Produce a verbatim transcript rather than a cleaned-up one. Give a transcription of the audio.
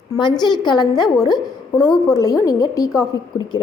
மஞ்சள் கலந்த ஒரு உணவுப் பொருளையும் நீங்கள் டீ காஃபி குடிக்கிற.